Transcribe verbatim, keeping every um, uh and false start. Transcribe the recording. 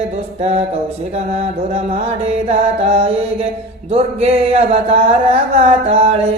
ದುಷ್ಟ ಕೌಶಿಕನ ದೂರ ಮಾಡಿದ ತಾಯಿಗೆ, ದುರ್ಗೆ ಅವತಾರವ ತಾಳಿ.